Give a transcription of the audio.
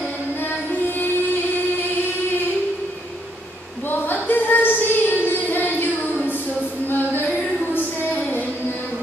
नहीं। बहुत हसीन है यूसुफ मगर हुसैन।